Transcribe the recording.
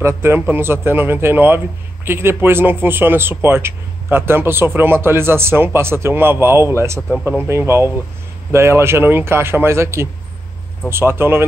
Para tampa nos AT99. Por que que depois não funciona esse suporte? A tampa sofreu uma atualização, passa a ter uma válvula, essa tampa não tem válvula. Daí ela já não encaixa mais aqui. Então só até o